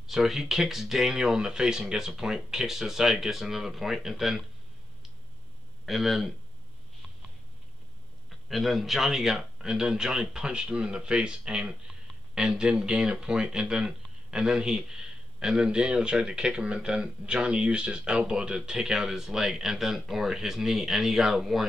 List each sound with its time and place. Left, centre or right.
0.0 s speech: centre
5.9 s speech: centre
8.5 s speech: centre